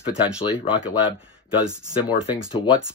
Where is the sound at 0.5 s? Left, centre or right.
Centre.